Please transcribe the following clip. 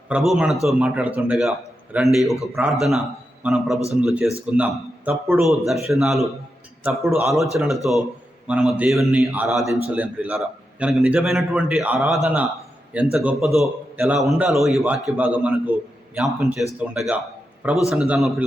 ప్రభు మనతో మాట్లాడుతుండగా రండి, ఒక ప్రార్థన మనం ప్రభు సన్నిధిలో చేసుకుందాం. తప్పుడు దర్శనాలు, తప్పుడు ఆలోచనలతో మనము దేవుణ్ణి ఆరాధించలేం ప్రియులారా. కనుక నిజమైనటువంటి ఆరాధన ఎంత గొప్పదో, ఎలా ఉండాలో ఈ వాక్య భాగం మనకు జ్ఞాపకం చేస్తూ ఉండగా ప్రభు సన్నిధానంలో.